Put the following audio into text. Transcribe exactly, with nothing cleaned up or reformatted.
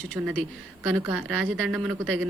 చున్నది కనుక రాజదండమునకు తగిన.